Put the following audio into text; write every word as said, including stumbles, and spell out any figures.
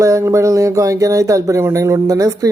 ഏതെങ്കിലും ബേഡുകൾ നിങ്ങൾക്ക് വാങ്ങിക്കാനായി താല്പര്യമുണ്ടെങ്കിൽ ഉടൻ തന്നെ സ്ക്രീൻ.